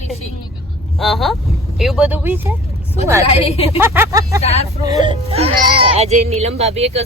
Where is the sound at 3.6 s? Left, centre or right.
Centre.